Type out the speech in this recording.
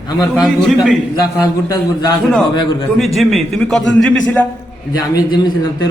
আমার তুমি জিম্মি। পাসপোর্ট যা পাসপোর্ট টাসপোর্ট যা আছে শোনো, সব এগুর কাছে। তুমি জিম্মি, তুমি কতদিন জিম্মি ছিলা? যে আমি জিম্মি ছিলাম।